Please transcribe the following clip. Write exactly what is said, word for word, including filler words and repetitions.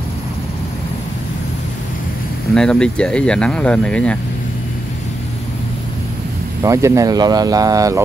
Hôm nay Tâm đi trễ, giờ nắng lên rồi cả nhà. Còn ở trên này là, là, là, là.